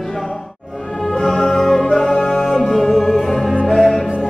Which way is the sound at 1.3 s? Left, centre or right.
Centre.